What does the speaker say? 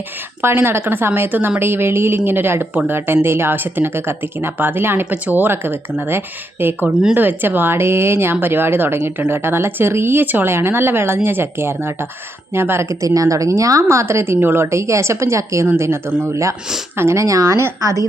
പണി നടക്കുന്ന സമയത്ത് നമ്മുടെ ഈ വെളിയിൽ ഇങ്ങനെ ഒരു അടുപ്പുണ്ട് കേട്ടോ, എന്തെങ്കിലും ആവശ്യത്തിനൊക്കെ കത്തിക്കുന്നത്. അപ്പോൾ അതിലാണിപ്പോൾ ചോറൊക്കെ വെക്കുന്നത്. കൊണ്ടുവച്ച പാടേ ഞാൻ പരിപാടി തുടങ്ങിയിട്ടുണ്ട് കേട്ടോ. നല്ല ചെറിയ ചുളയാണ്, നല്ല വിളഞ്ഞ ചക്കയായിരുന്നു കേട്ടോ. ഞാൻ പറക്കി തിന്നാൻ തുടങ്ങി. ഞാൻ മാത്രമേ തിന്നുള്ളൂ കേട്ടോ, ഈ കേശപ്പൻ ചക്കയൊന്നും തിന്നത്തൊന്നുമില്ല. അങ്ങനെ ഞാൻ അതിൽ.